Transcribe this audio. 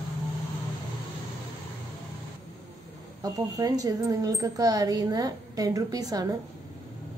അപ്പോൾ ഫ്രണ്ട്സ്, ഇത് നിങ്ങൾക്കൊക്കെ അറിയുന്ന 10 റുപ്പീസാണ്.